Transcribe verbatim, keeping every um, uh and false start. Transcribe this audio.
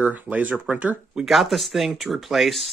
Laser printer. We got this thing to replace